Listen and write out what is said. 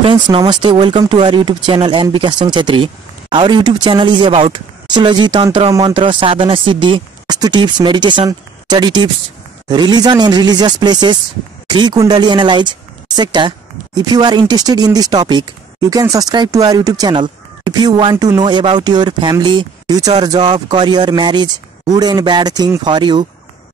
Friends, namaste. Welcome to our YouTube channel and Bikash Chhetri. Our YouTube channel is about astrology, tantra, mantra, sadhana, siddhi, vastu tips, meditation, study tips, religion and religious places, three kundali analyze, etc. If you are interested in this topic, you can subscribe to our YouTube channel. If you want to know about your family, future, job, career, marriage, good and bad thing for you.